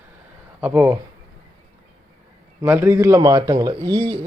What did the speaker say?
അപ്പോൾ നല്ല രീതിയിലുള്ള മാറ്റങ്ങൾ ഈ